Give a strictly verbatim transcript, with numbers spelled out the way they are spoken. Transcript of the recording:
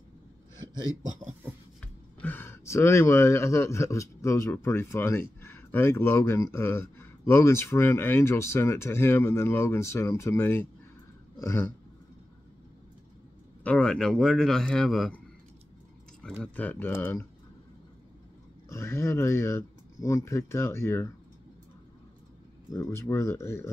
Eight ball. So anyway, I thought that was those were pretty funny. I think Logan, uh, Logan's friend Angel sent it to him, and then Logan sent them to me. Uh, all right, now where did I have a? I got that done. I had a, uh, one picked out here. It was where the.